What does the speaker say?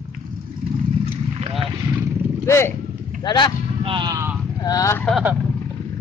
Ya. Dek, dadah.